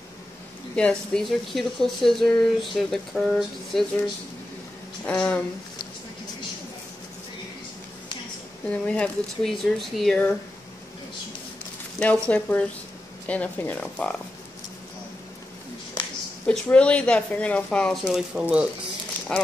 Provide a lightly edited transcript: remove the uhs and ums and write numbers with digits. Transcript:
Yes, these are cuticle scissors. They're the curved scissors. And then we have the tweezers here, nail clippers, and a fingernail file. Which really, that fingernail file is really for looks. I